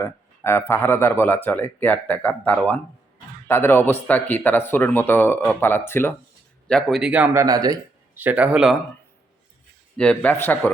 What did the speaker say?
পাহারাদার বলা চলে, কেয়ারটেকার, দারোয়ান, তাদের অবস্থা কি, তারা চোরের মতো পালাচ্ছিল। যাক, ওইদিকে আমরা না যাই। সেটা হলো যে ব্যবসা করুন।